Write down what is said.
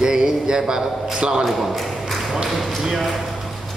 जय हिंद, जय भारत, अस्सलाम वालेकुम। बहुत शुक्रिया।